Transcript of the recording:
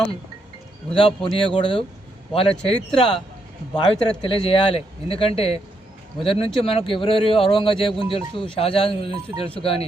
వృధా పోనీయకూడదు. వాళ్ళ చరిత్ర భావితర తెలియజేయాలి. ఎందుకంటే మొదటి నుంచి మనకు ఎవరెవరు ఔరంగజేబు గురించి తెలుసు, షాజహాన్ గురించి తెలుసు, కానీ.